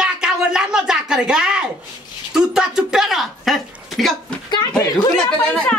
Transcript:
काका वो ना मजाक करेगा तू तो चुप रह। निकल। काकी रुक ना। पैसा।